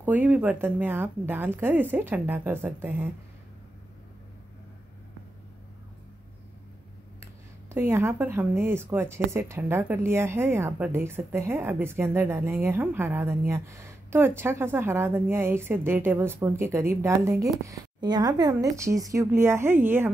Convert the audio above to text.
कोई भी बर्तन में आप डालकर इसे ठंडा कर सकते हैं। तो यहाँ पर हमने इसको अच्छे से ठंडा कर लिया है, यहाँ पर देख सकते हैं। अब इसके अंदर डालेंगे हम हरा धनिया। तो अच्छा खासा हरा धनिया 1 से 1.5 टेबलस्पून के करीब डाल देंगे। यहाँ पे हमने चीज़ क्यूब लिया है, ये हम।